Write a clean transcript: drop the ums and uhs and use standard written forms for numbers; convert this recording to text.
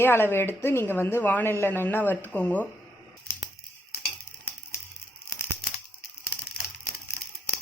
அளவு எடுத்து நீங்கள் வந்து வாணலியில் நல்லா வறுத்துக்கோங்க.